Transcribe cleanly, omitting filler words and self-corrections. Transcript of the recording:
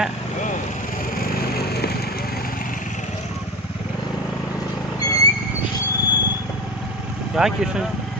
ಯಾಕೆ ಇಷ್ಟು?